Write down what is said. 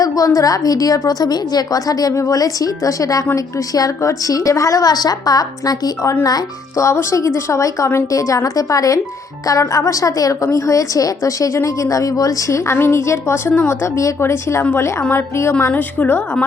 বন্ধুরা, ভিডিওর প্রথমে যে কথাটি আমি বলেছি তো সেটা এখন একটু শেয়ার করছি যে ভালোবাসা পাপ নাকি অন্যায়, তো অবশ্যই কিন্তু সবাই কমেন্টে জানাতে পারেন, কারণ আমার সাথে এরকমই হয়েছে, তো সেই জন্যই কিন্তু আমি বলছি। আমি নিজের পছন্দ মতো বিয়ে করেছিলাম বলে আমার প্রিয় মানুষগুলো আমার